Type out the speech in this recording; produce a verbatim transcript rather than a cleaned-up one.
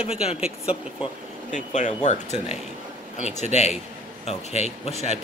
We're gonna pick something for thing for the work tonight. I mean today. Okay, what should I